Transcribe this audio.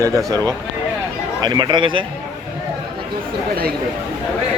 द्या सर्व. आणि मटर कसं आहे? 200 रुपये 2.5 किलो.